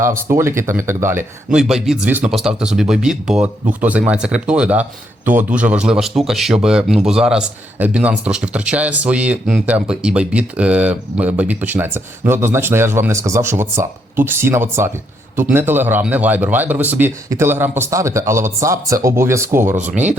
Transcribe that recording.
Столики там і так далі. Ну і Bybit, звісно, поставте собі Bybit, бо, ну, хто займається криптою, да, то дуже важлива штука, щоб, ну, бо зараз Binance трошки втрачає свої темпи, і Bybit починається. Ну, однозначно, я ж вам не сказав, що WhatsApp. Тут всі на WhatsApp. Тут не Telegram, не Viber. Viber ви собі і Telegram поставите, але WhatsApp — це обов'язково, розумієте?